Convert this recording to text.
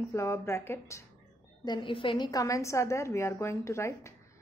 Flower bracket. Then if any comments are there, we are going to write.